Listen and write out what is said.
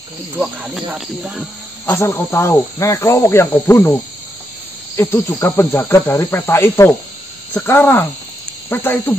Dua kali nggak bilang. Asal kau tahu, Nenek Klowok yang kau bunuh itu juga penjaga dari peta itu. Sekarang peta itu.